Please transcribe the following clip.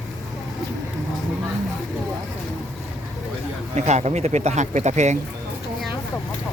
แม่ค้าก็มีแต่เป็นตาฮักเป็นตาแพง